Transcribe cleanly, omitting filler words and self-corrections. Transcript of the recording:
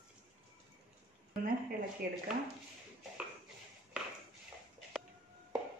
ഒന്ന് ഇളക്കിയെടുക്കാം.